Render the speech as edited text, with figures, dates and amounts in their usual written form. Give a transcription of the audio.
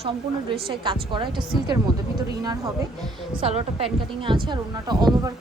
সম্পূর্ণ ড্রেসটাই কাজ করা, এটা সিল্কের মধ্যে, ভিতরে ইনার হবে, সালোয়ারটা প্যান্ট কাটিং এ আছে, আর ওড়নাটা অল ওভার।